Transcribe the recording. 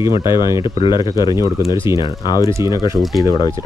മിഠായി വാങ്ങിയിട്ട് പിള്ളേർക്കൊക്കെ എറിഞ്ഞു കൊടുക്കുന്ന ഒരു സീനാണ്. ആ ഒരു സീനൊക്കെ ഷൂട്ട് ചെയ്ത് ഇവിടെ വെച്ചിട്ട്.